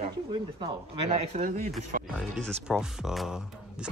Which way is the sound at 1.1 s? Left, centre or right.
Right.